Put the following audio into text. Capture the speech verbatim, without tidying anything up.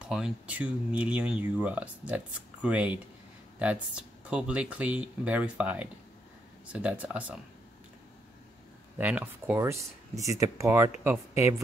point two million euros. That's great. That's publicly verified. So that's awesome. Then of course, this is the part of every